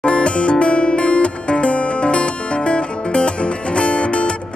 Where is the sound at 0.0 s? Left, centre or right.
Left.